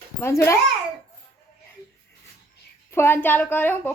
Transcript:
બંસુડા, phone ચાલુ કર્યો.